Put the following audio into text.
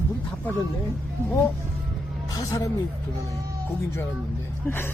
물이 다 빠졌네. 어? 다 사람이 그러네. 고기인 줄 알았는데.